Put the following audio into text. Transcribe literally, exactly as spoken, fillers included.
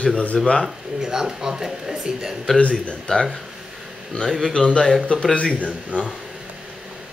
Się nazywa? Grand Hotel President. Prezydent, tak? No i wygląda jak to prezydent, no.